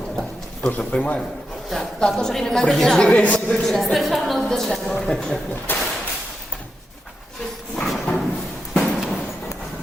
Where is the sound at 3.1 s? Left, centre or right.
Left.